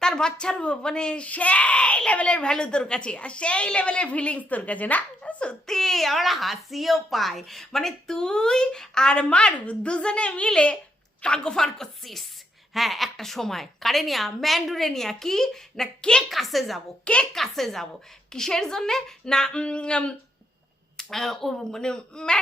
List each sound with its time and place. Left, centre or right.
0.2 s a woman's voice: left
1.2 s a woman's voice: left
4.4 s a woman's voice: left
5.6 s a woman's voice: centre
9.0 s a woman's voice: left
11.5 s a woman's voice: centre
12.7 s a woman's voice: centre
16.0 s a woman's voice: left
16.3 s a woman's voice: centre; by 19.5 s left
19.5 s a woman's voice: left
21.1 s a woman's voice: centre
21.5 s a woman's voice: centre